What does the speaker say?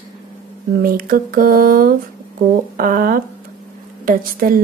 Make a curve, go up, touch the